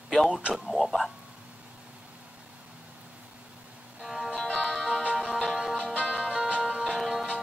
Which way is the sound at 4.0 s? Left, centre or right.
Centre.